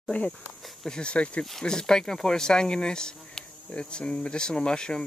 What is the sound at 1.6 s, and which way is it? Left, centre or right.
Speech, centre.